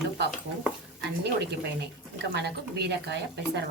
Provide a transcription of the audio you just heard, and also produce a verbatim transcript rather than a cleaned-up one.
పప్పు అన్నీ ఉడికిపోయినాయి. ఇంకా మనకు బీరకాయ పెసర.